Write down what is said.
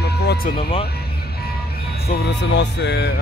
Procenama, s obzirom da se nose.